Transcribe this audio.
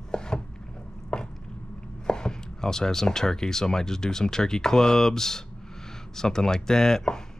I also have some turkey, so I might just do some turkey clubs, something like that.